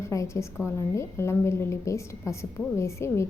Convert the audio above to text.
Fry చేసుకోవాలండి. అల్లం వెల్లుల్లి పేస్ట్, పసుపు వేసి.